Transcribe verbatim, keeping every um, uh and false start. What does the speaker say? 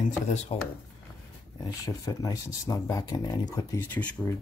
Into this hole. And it should fit nice and snug back in there. And you put these two screws.